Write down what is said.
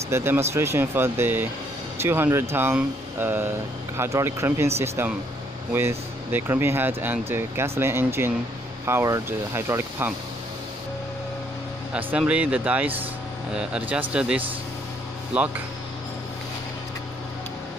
The demonstration for the 200-ton hydraulic crimping system with the crimping head and gasoline engine powered hydraulic pump. Assembly the dice, adjust this lock.